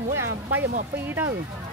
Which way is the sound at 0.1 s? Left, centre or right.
Right.